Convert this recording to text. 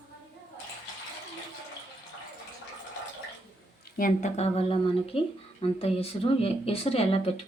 ఎంత కావాలో మనకి అంత ఎసురు ఎలా పెట్టు.